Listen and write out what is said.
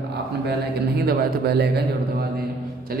आपने bell icon नहीं दबाया तो बेल आइकन जरूर दबा दें। चलिए।